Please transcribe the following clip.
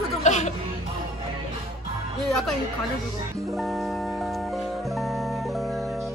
얘 약간 이거 가려주고.